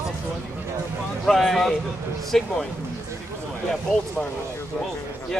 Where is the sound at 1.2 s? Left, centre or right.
Centre.